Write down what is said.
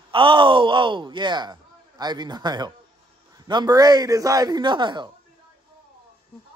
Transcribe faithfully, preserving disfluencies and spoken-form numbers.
Oh, oh, yeah. Ivy Nile. Number eight is Ivy Nile.